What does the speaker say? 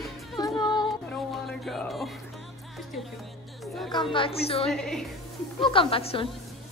I know. I don't want to go. We'll come back soon. We'll come back soon.